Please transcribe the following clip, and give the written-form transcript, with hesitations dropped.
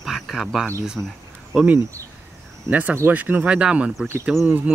Pra acabar mesmo, né? Ô, Mini, nessa rua acho que não vai dar, mano, porque tem uns